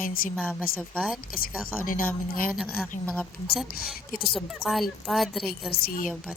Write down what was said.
Si Mama sa van kasi kakaunin namin ngayon ang aking mga pinsan dito sa Bukal, Padre Garcia.